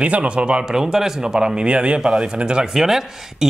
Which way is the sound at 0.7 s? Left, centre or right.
Centre.